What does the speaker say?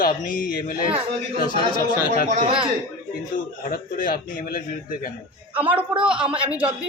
আপনি এমএলএ সাথে সবসময় থাকতেন, কিন্তু হঠাৎ করে আপনি এমএলএর বিরুদ্ধে কেন? আমার উপরেও আমি যতদিন।